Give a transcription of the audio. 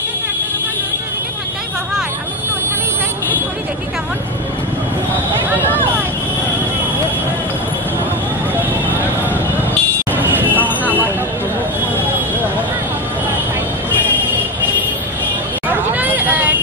একটা দোকান রয়েছে এদিকে ঠান্ডায় বাহার, আমি একটু ওইখানেই যাই, জিজ্ঞেস করি দেখি কেমন। অরিজিনাল।